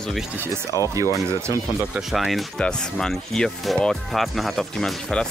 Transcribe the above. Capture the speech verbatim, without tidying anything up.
So wichtig ist auch die Organisation von Doktor Schein, dass man hier vor Ort Partner hat, auf die man sich verlassen